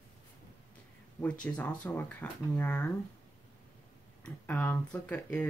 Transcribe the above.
which is also a cotton yarn. Flicka